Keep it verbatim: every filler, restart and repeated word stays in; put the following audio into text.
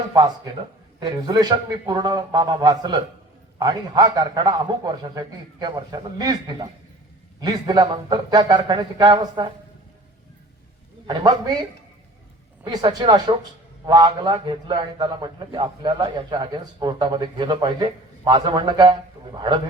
Pass केलं. ते resolution मी पूर्ण मामा वाचलं आणि हा कारखाना अमुक वर्षासाठी इतक्या वर्षानं लीज दिला. लीज दिल्यानंतर त्या कारखान्याची काय अवस्था आहे? आणि मग मी मी सचिन अशोक वाघला घेतलं आणि त्याला म्हटलं की आपल्याला याच्या अगेन्स्ट कोर्टामध्ये गेलं पाहिजे. माझं म्हणणं काय, तुम्ही भाडं दिलं.